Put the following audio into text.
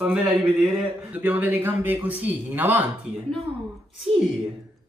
Fammela rivedere. Dobbiamo avere le gambe così, in avanti. No. Sì.